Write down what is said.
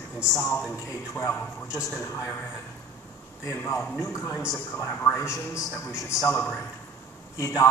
You can solve in K-12 or just in higher ed. They involve new kinds of collaborations that we should celebrate.